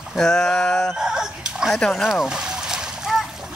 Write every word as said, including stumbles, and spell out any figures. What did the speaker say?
Uh, I don't know.